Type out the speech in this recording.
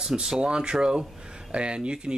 Some cilantro, and you can